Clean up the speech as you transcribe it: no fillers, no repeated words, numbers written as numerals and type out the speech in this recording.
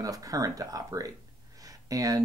enough current to operate. And